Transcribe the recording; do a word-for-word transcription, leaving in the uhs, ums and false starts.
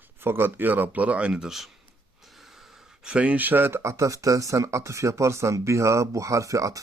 Fakat i'rabları aynıdır. Fe in şayet atafte, sen atıf yaparsan biha bu harfi atıf.